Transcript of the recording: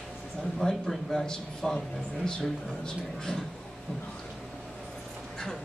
That might bring back some fond memories, who knows?